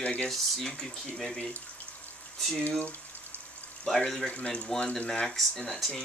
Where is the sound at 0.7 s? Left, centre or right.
Centre.